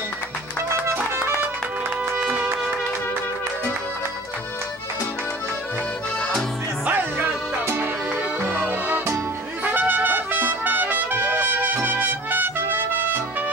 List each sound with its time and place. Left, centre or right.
1.1 s music: right
2.1 s music: centre
6.9 s music: right
9.7 s trumpet: right